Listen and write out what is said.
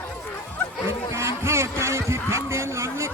เป็นการเข้าใจผิดของเดนหลังเล็ก